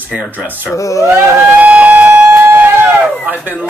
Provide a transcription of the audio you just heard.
hairdresser. I've been